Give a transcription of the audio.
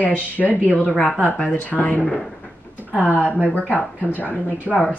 I should be able to wrap up by the time my workout comes around in like 2 hours.